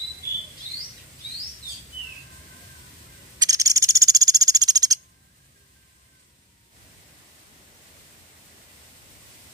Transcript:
(no speech)